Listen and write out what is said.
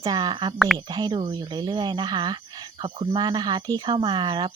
จะอัปเดตให้ดูอยู่เรื่อยๆนะคะ ขอบคุณมากนะคะที่เข้ามารับ